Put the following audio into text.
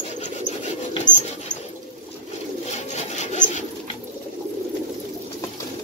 (no speech)